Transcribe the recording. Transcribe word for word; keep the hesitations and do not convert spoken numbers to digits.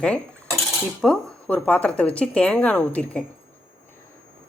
இப்போது ஒரு பாத்திரத்தை வச்சு தேங்காய் எண்ணெய் ஊற்றிருக்கேன்.